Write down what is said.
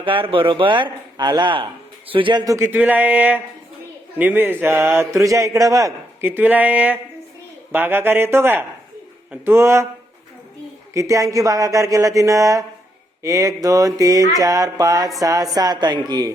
भागाकार बरोबर आला. सुजल, तू कितवीला आहे? निमी, तुझ्या इकडं बघ, कितवीला आहे? भागाकार येतो का? आणि तू किती अंकी भागाकार केला तिनं? 1, 2, 3, 4, 5, 6, 7 अंकी.